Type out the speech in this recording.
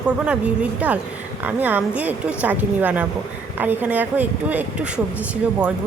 করবো না বিউলির ডাল, আমি আম দিয়ে একটু চাটনি বানাবো। আর এখানে দেখো একটু একটু সবজি ছিল, বরবটি।